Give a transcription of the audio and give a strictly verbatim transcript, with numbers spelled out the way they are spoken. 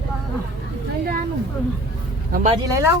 અંબાજી લઈ લાવ.